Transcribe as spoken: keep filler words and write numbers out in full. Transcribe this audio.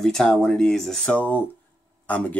Every time one of these is sold, I'm gonna get.